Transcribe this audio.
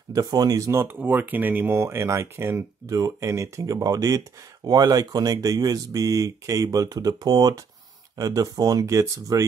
The phone is not working anymore and I can't do anything about it. While I connect the USB cable to the port, the phone gets very